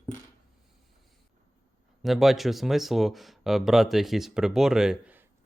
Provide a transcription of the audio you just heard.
Не бачу смислу брати якісь прибори.